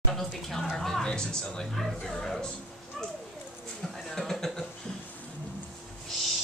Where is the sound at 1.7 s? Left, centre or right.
Centre.